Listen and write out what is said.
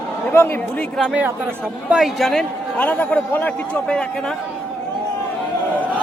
এবং এই বুলি গ্রামে আপনারা সবাই জানেন, আলাদা করে বলার কিছু অপেক্ষা রাখে না।